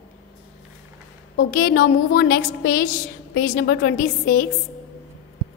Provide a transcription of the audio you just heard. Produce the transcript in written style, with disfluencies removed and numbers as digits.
Okay, now move on next page, page number 26.